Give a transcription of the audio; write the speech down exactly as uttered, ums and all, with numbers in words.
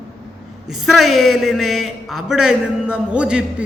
ഇസ്രയേലിനെ അവിടെ നിന്ന് മോചിപ്പി.